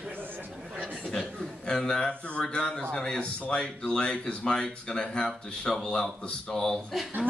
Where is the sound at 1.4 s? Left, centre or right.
Centre.